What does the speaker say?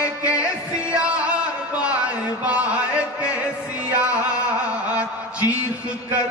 KCR, bye bye KCR. चीख कर।